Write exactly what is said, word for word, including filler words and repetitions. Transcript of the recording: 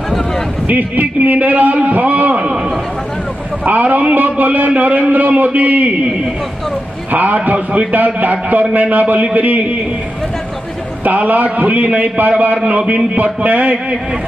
District mineral fund ଆରମ୍ଭ କଲେ Narendra Modi. Heart hospital ଡାକ୍ତର ନେନା ବୋଲିକରି ତାଲା ଖୋଲି ନାଇଁ ପାରବାର ନବୀନ ପଟ୍ଟନାୟକ।